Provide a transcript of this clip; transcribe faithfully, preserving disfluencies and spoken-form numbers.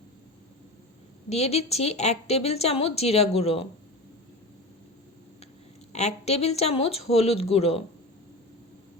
দিয়ে দিচ্ছি এক টেবিল চামচ জিরা গুঁড়ো, এক টেবিল চামচ হলুদ গুঁড়ো।